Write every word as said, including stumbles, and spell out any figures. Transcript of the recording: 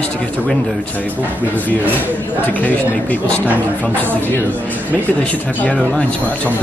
To get a window table with a view, but occasionally people stand in front of the view. Maybe they should have yellow lines marked on the